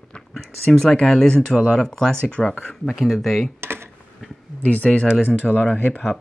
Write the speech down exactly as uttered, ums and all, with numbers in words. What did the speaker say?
Seems like I listened to a lot of classic rock back in the day. These days I listen to a lot of hip hop.